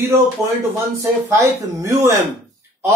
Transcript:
0.1 से 5 μm।